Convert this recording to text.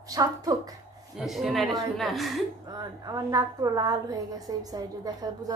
সার্থক। শোনা রে শোনা। আমার নাক পুরো লাল হয়ে গেছে এই সাইডে, দেখা বোঝা।